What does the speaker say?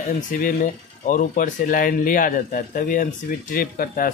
MCB में और ऊपर से लाइन लिया जाता है, तभी MCB trip करता है।